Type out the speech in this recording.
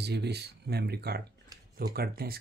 GB memory card. तो करते हैं।